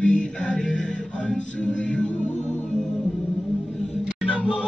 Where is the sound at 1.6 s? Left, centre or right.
Left.